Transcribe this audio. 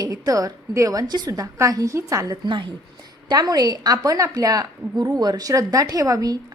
तर देवांचे सुद्धा काहीही चालत नाही. त्यामुळे आपण आपल्या गुरुवर श्रद्धा ठेवावी.